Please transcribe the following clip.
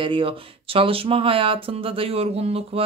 Çalışma hayatında da yorgunluk var.